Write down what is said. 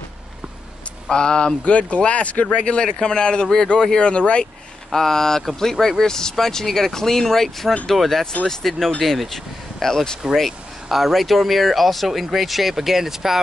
Good glass, good regulator coming out of the rear door here on the right. Complete right rear suspension. You got a clean right front door. That's listed, no damage. That looks great. Right door mirror also in great shape. Again, it's power.